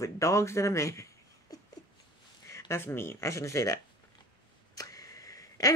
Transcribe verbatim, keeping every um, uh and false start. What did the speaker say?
With dogs than a man. That's mean. I shouldn't say that.